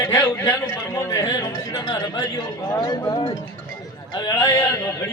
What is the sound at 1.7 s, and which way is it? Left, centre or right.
Speech, left.